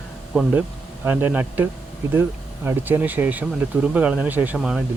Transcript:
കൊണ്ട് അതിന്റെ നട്ട് ഇത് അടിച്ചതിന് ശേഷം അതിന്റെ തുരുമ്പ് കളഞ്ഞതിന് ശേഷമാണ് ഇതിൽ.